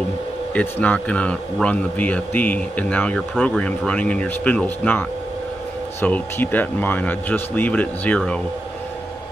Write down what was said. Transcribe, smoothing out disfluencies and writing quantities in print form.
It's not going to run the VFD, and now your program's running and your spindle's not. So keep that in mind. I just leave it at 0.